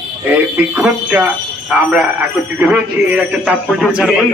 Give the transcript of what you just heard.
এই বিক্ষোভটা আমরা একত্রিত হয়েছি, এর একটা তাৎপর্য হচ্ছে।